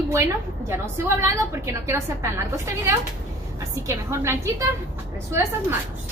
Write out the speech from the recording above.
Bueno, ya no sigo hablando porque no quiero hacer tan largo este video. Así que mejor, Blanquita, apresura esas manos.